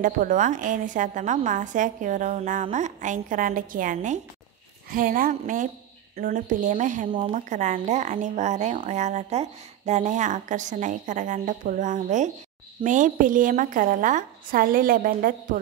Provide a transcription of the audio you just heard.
පුළුවන්. ඒ නිසා තමයි මාසයක් ඉවර වුණාම අයින් කරන්න කියන්නේ. එහෙනම් මේ ලුණු පිළියම හැමෝම කරන්න අනිවාර්යෙන් ඔයාලට ධනය ආකර්ෂණය කරගන්න පුළුවන් වෙයි. මේ පිළියම කරලා සල්ලි ලැබෙන්නත්.